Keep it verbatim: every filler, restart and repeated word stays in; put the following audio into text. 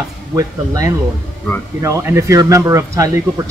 With the landlord. Right. You know, and if you're a member of Thai Legal Protection.